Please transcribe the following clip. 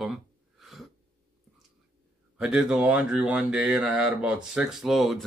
them. I did the laundry one day and I had about 6 loads.